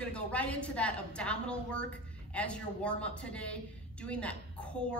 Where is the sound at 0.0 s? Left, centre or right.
Centre.